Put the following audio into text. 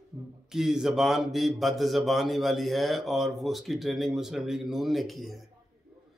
की ज़बान भी बदज़बानी वाली है और वो उसकी ट्रेनिंग मुस्लिम लीग नून ने की है।